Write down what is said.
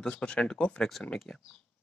10% को फ्रैक्शन में किया।